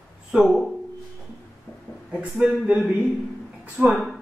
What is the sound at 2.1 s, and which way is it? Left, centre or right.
Speech, centre.